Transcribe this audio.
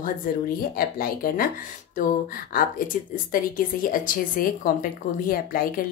बहुत ज़रूरी है अप्लाई करना। तो आप इस तरीके से ही अच्छे से कॉम्पैक्ट को भी अप्लाई कर।